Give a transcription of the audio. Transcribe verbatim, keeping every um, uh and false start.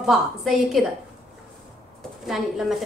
مربعه زي كده. يعني لما.